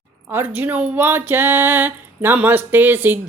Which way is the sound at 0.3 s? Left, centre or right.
Right.